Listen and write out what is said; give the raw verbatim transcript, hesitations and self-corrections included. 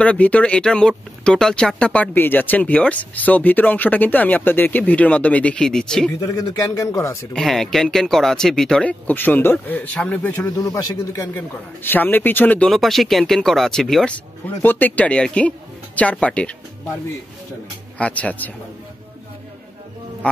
ভিতরে এটার মোট টোটাল চারটা পার্ট পেয়ে যাচ্ছেন ভিউয়ার্স। সো ভিতর অংশটা কিন্তু আমি আপনাদেরকে ভিডিওর মাধ্যমে দেখিয়ে দিচ্ছি। ভিতরে কিন্তু can can করা আছে। হ্যাঁ, can can করা আছে ভিতরে, খুব সুন্দর। সামনে পেছনে দুনো পাশে কিন্তু can can করা, সামনে পিছনে দোনো পাশে can can করা আছে ভিউয়ার্স, প্রত্যেকটারই আর কি চার পার্টের। বারবি। আচ্ছা আচ্ছা।